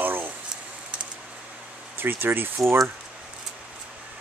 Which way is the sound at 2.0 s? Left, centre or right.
Right.